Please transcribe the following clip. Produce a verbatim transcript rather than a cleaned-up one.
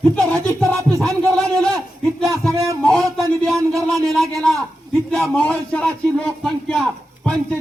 इथलं register office अनगरला नेलं. इथल्या सगळ्या मोहोळचा निधी अनगरला नेला गेला. इथल्या मोहोळ शहराची लोकसंख्या पंचेचाळीस.